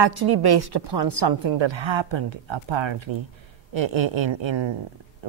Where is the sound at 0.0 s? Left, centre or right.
Right.